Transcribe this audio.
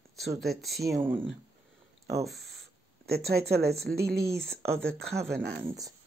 To the tune of the title is Lilies of the Covenant.